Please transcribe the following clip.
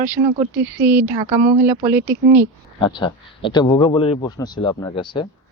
পড়াশোনা করতেছি ঢাকা মহিলা পলিটেকনিক। আচ্ছা, একটা ভোকাবুলারি প্রশ্ন ছিল আপনার কাছে।